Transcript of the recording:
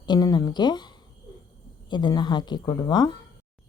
ಇನ್ನು ನಮಗೆ ಇದನ್ನು ಹಾಕಿ ಕೊಡುವ.